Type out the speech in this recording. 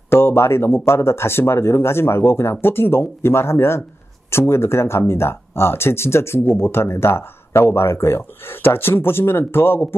너 말이 너무 빠르다, 다시 말해줘, 이런 거 하지 말고 그냥 不听懂 이 말 하면 중국 애들 그냥 갑니다. 아, 쟤 진짜 중국어 못하는 애다 라고 말할 거예요. 자, 지금 보시면은 得하고.